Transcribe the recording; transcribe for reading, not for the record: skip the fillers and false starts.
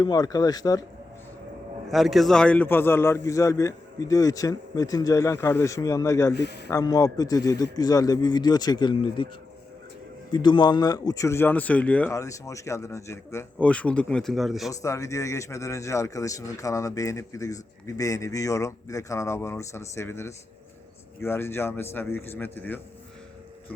Arkadaşlar, herkese hayırlı pazarlar. Güzel bir video için Metin Ceylan kardeşimin yanına geldik. Hem muhabbet ediyorduk. Güzel de bir video çekelim dedik. Bir dumanlı uçuracağını söylüyor. Kardeşim hoş geldin öncelikle. Hoş bulduk Metin kardeşim. Dostlar, videoya geçmeden önce arkadaşımın kanalını beğenip bir de bir beğeni, bir yorum, bir de kanala abone olursanız seviniriz. Güvercin camiasına büyük hizmet ediyor.